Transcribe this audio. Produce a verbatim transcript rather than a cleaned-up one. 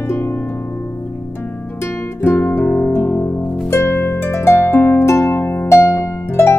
(no speech)